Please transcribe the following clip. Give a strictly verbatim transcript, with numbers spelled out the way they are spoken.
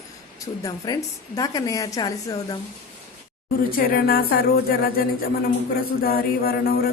చూద్దాం ఫ్రెండ్స్. దాకన్నయ్య చాలీసా చదువుదాం. గురుచరణ సరోజ రజని మన ముకుర సుధారి వరణౌర.